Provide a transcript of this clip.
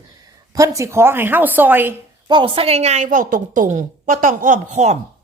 เพิ่นสิขอให้เฮาซอยเว้าซะง่ายๆเว้าตรงๆบ่ต้องอ้อมค้อม